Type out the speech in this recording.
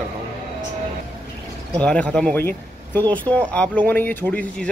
अजानें ख़त्म हो गई हैं। तो दोस्तों आप लोगों ने ये छोटी सी चीज़ें।